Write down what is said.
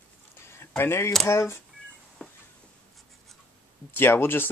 And there you have, yeah, we'll just